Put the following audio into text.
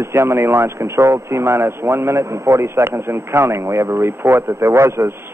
Gemini Launch Control, T minus 1 minute and 40 seconds and counting. We have a report that there was a